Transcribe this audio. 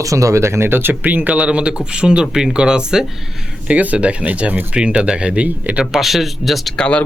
পছন্দ হবে। দেখেন এটা হচ্ছে পিঙ্ক কালারের মধ্যে খুব সুন্দর প্রিন্ট করা আছে, ঠিক আছে। দেখেন এই যে আমি প্রিন্টটা দেখাই দিই, এটার পাশের জাস্ট কালার।